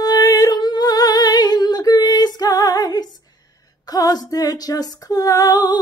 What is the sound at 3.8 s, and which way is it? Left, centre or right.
Female singing, left.